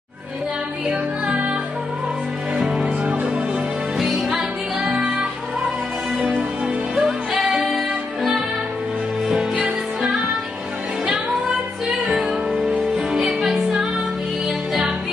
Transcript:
And I be blind behind the glass. Go ahead and laugh, 'cause it's funny, you know what to. If I saw me and I be.